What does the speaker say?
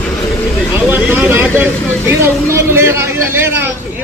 ఈడ ఉన్నోళ్ళు లేరా? ఈడ లేరా?